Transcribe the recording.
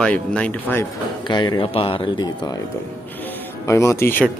595. Kyrie Apparel dito, idol. O, yung mga t-shirt.